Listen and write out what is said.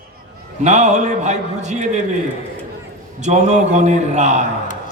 না হলে ভাই বুঝিয়ে দেবে জনগণের রায়।